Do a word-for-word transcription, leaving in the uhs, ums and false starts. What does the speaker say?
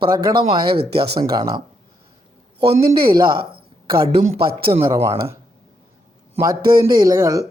പ്രകടമായ വ്യത്യാസം കാണാം. ഒന്നിന്റെ ഇല കടും പച്ച നിറമാണ്, മറ്റേതിന്റെ ഇലകൾ.